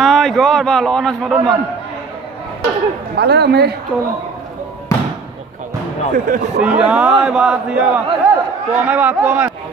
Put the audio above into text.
My God បាទល្អណាស់ស្មារុនបាទ បាទលើមេ ចូលស៊ីហើយបាទស៊ីហើយបាទពងហើយបាទពងហើយ។